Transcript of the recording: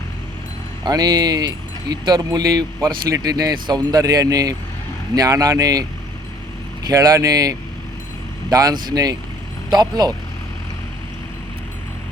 आणि इतर मुली पर्सनॅलिटीने, सौंदर्याने, ज्ञानाने, खेळाने, डान्सने टॉपला होत.